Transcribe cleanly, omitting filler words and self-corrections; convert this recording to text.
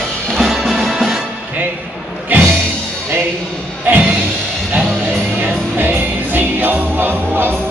K K A A L A M A Z O O O.